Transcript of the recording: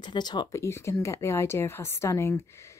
To the top, but you can get the idea of how stunning